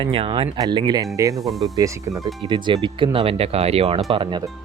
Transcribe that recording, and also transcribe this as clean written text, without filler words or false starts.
ഞാൻ അല്ലെങ്കിൽ എന്റെ എന്ന് കൊണ്ട് ഉദ്ദേശിക്കുന്നത് ഇത് ജപിക്കുന്നവന്റെ കാര്യമാണ് പറഞ്ഞത്.